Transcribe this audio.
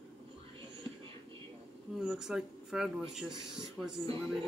Looks like Fred was eliminated.